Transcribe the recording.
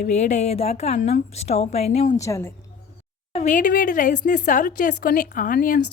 వేడయ్యేదాకా అన్నం స్టవ్ పైనే ఉంచాలి. వేడి వేడి రైస్ని సర్వ్ చేసుకొని ఆనియన్స్.